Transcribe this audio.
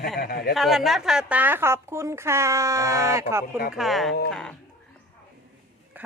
เดี๋ยว ค่ะละนะทาตาขอบคุณค่ะ ครับ ขอบคุณค่ะ ขอบคุณครับผม ค่ะ